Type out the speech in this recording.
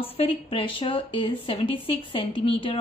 Atmospheric pressure is 76 cm.